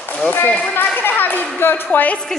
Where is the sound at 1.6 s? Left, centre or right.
Left.